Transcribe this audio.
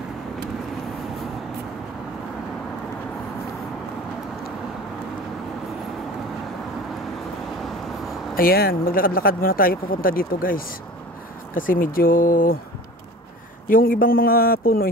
Ayan, maglakad-lakad muna tayo pupunta dito guys. Kasi medyo yung ibang mga puno.